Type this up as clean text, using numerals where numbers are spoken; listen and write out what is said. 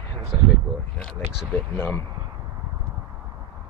How's that leg working? That leg's a bit numb.